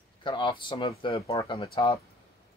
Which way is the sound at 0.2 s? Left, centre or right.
Centre.